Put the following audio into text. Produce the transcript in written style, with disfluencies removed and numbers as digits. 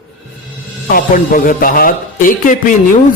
आपण बघत आहात AKP news.